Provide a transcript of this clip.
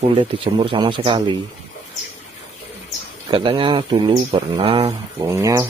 Boleh dijemur sama sekali. Katanya dulu pernah punya.